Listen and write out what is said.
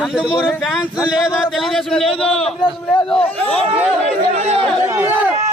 Nandamuri fans లేదా తెలుగుదేశం లేదు. లేదు.